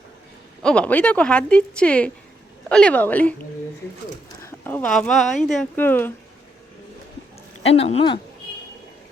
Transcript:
ও বাবা, এই দেখো হাত দিচ্ছে। ওলে বাবালে, ও বাবা, এই দেখো। এ না মা।